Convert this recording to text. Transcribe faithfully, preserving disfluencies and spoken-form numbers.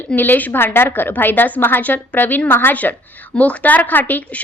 Nilesh Bhandarkar, Bhaidas Mahajan, Pravin Mahajan, Mukhtar Khatik.